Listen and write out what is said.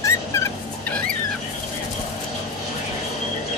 (no speech)